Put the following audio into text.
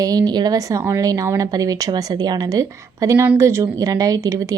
இலவச ஆன்லைன் ஆவண பதிவேற்ற வசதியானது 14 ஜூன் 2020.